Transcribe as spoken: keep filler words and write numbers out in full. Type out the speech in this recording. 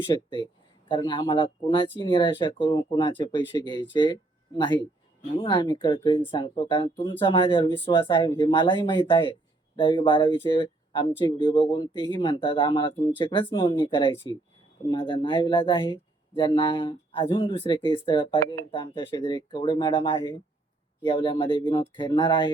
शकते, कारण आम्हाला कुणाची निराशा करून कुणाचे पैसे घ्यायचे नाही, म्हणून आम्ही कळकळीने सांगतो. कारण तुमचा माझ्यावर विश्वास आहे हे मलाही माहीत आहे. दहावी बारावीचे आमचे व्हिडिओ बघून तेही म्हणतात आम्हाला तुमच्याकडेच नोंदणी करायची, पण माझा नाईलाज आहे. ज्यांना अजून दुसरे काही स्थळ पाहिजे तर आमच्या शेजारी कवडे मॅडम आहे, येवल्यामध्ये विनोद खैरनार आहे.